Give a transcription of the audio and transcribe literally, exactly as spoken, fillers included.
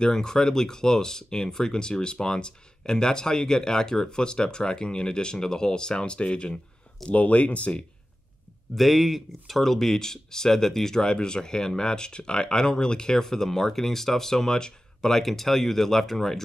They're incredibly close in frequency response, and that's how you get accurate footstep tracking in addition to the whole soundstage and low latency. They, Turtle Beach, said that these drivers are hand matched. I, I don't really care for the marketing stuff so much, but I can tell you the left and right